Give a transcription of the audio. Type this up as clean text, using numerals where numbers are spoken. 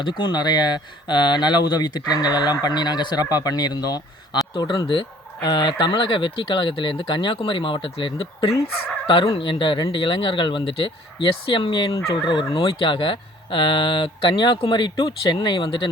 அதுக்கும் நிறைய நல உதவி திட்டங்கள் எல்லாம் பண்ணி நாங்கள் சிறப்பாக பண்ணியிருந்தோம். தொடர்ந்து தமிழக வெற்றி கழகத்திலேருந்து கன்னியாகுமரி மாவட்டத்திலேருந்து பிரின்ஸ் தருண் என்ற 2 இளைஞர்கள் வந்துட்டு SMAன்னு சொல்கிற ஒரு நோய்க்காக கன்னியாகுமரி டு சென்னை வந்துட்டு.